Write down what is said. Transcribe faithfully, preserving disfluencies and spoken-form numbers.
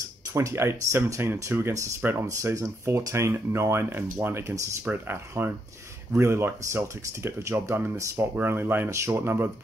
twenty-eight seventeen and two against the spread on the season, fourteen nine and one against the spread at home. Really like the Celtics to get the job done in this spot. We're only laying a short number.